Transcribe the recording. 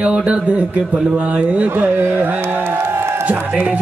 Order दे के बनवाए गए हैं। जाने।